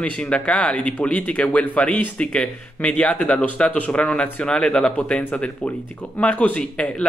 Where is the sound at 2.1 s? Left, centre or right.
Left.